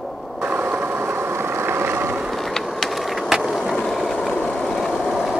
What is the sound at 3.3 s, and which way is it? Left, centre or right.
Skateboard, centre.